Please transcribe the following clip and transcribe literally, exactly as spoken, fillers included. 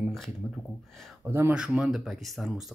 خدمت وکړو او دا ماشومان د پاکستان مستقبل.